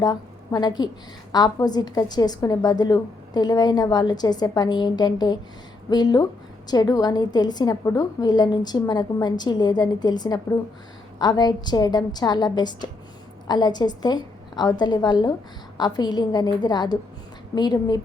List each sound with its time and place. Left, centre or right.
0.0 s a woman's voice: centre